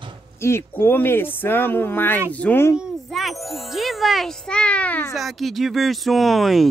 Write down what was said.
E começamos mais um Isaac Diversão. Isaac Diversões.